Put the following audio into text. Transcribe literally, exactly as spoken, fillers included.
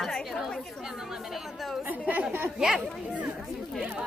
I hope I get to see some of those. Yes.